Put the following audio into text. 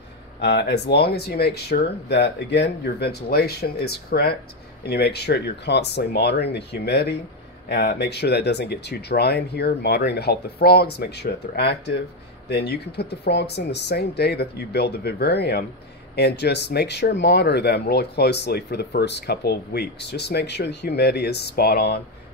As long as you make sure that, again, your ventilation is correct and you make sure that you're constantly monitoring the humidity, make sure that it doesn't get too dry in here, monitoring the health of frogs, make sure that they're active, then you can put the frogs in the same day that you build the vivarium and just make sure to monitor them really closely for the first couple of weeks. Just make sure the humidity is spot on.